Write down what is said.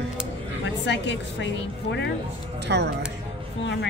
One Psychic Fighting Porter. Tara. Full Armor.